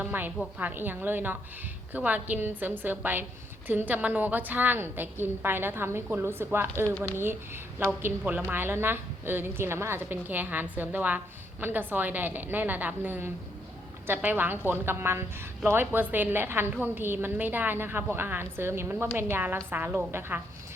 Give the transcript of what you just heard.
ไม้พวกผักอีหยังเลยเนาะคือว่ากินเสริมๆไป ถึงจะมโนก็ช่าง แต่กินไปแล้วทำให้คุณรู้สึกว่าเออวันนี้เรากินผลไม้แล้วนะเออจริงๆแล้วมันอาจจะเป็นแค่อาหารเสริมแต่ว่า มันก็ซอยได้ในระดับหนึ่ง จะไปหวังผลกับมัน100%และทันท่วงทีมันไม่ได้นะคะ พวกอาหารเสริมเนี่ยมันบ่แม่นยารักษาโรคนะคะ